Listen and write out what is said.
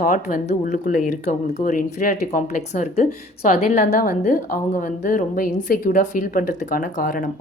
Thought வந்து உள்ளுக்குள்ளே இருக்குது. அவங்களுக்கு ஒரு இன்ஃபீரியாரிட்டி காம்ப்ளெக்ஸும் இருக்குது. ஸோ அதெல்லாம் தான் வந்து அவங்க வந்து ரொம்ப இன்செக்யூர்டாக ஃபீல் பண்ணுறதுக்கான காரணம்.